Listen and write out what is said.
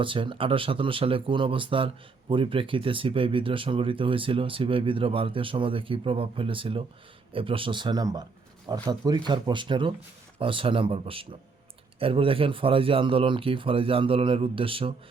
পাচ্ছেন, 1857 সালে কোন অবস্থার পরিপ্রেক্ষিতে সিপাহী বিদ্রোহ সংগঠিত হয়েছিল? সিপাহী বিদ্রোহ ভারতীয় সমাজে কী প্রভাব ফেলেছিল? এই প্রশ্ন 6 নাম্বার, অর্থাৎ পরীক্ষার প্রশ্নেরও 6 নম্বর প্রশ্ন। এরপর দেখেন, ফরাজি আন্দোলন কি? ফরাজি আন্দোলনের উদ্দেশ্য।